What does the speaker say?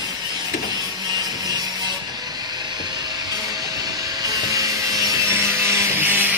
(no speech)